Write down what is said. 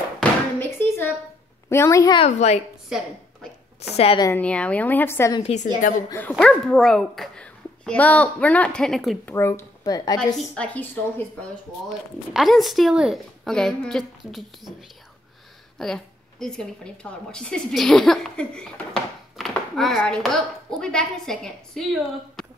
I'm gonna mix these up. We only have like 7. Like 7, yeah. We only have 7 pieces double. We're broke. Yeah. Well, we're not technically broke, but I just... He stole his brother's wallet. I didn't steal it. Okay, just video. Okay. It's gonna be funny if Tyler watches this video. Alrighty, well, we'll be back in a second. See ya.